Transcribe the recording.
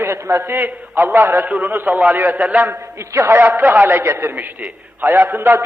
Etmesi Allah Resulü'nü sallallahu aleyhi ve sellem iki hayatlı hale getirmişti. Hayatında